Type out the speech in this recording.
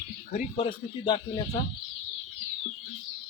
खरी परिस्थिती दाखविण्याचा.